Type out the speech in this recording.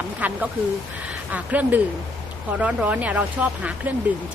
ำคัญก็คือ เครื่องดื่ม พอร้อนๆเนี่ยเราชอบหาเครื่องดื่ม